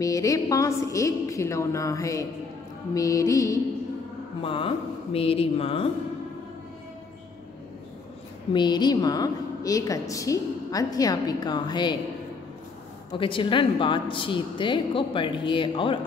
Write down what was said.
मेरे पास एक खिलौना है। मेरी माँ एक अच्छी अध्यापिका है। ओके चिल्ड्रन, बातचीत को पढ़िए और।